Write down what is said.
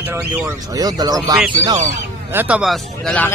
Dalawang deworm. Ayun, dalawang vaccine na oh. Eto boss, lalaki.